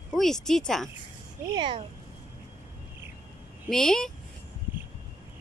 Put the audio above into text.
Who is Tita? You. Me?